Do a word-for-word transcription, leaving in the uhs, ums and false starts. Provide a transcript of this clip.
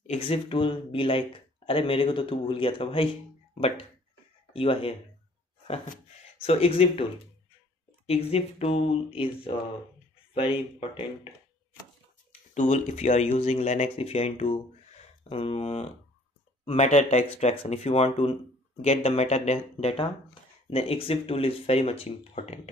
ExifTool be like, अरे मेरे को तो तू भूल गया था भाई, but you are here. So ExifTool, ExifTool is a very important tool if you are using Linux, if you are into um, metadata extraction. If you want to get the metadata, then ExifTool is very much important.